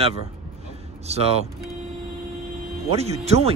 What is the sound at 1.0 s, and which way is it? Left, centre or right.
Speech, centre.